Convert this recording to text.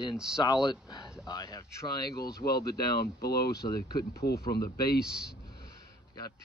In solid. I have triangles welded down below so they couldn't pull from the base. Got